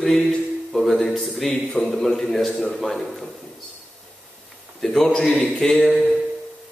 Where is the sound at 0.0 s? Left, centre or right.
Centre.